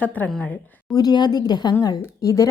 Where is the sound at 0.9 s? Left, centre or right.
Left.